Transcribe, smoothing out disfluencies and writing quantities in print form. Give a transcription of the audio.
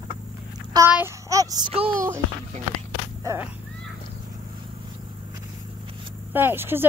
At school. Let me see your fingers. Thanks, because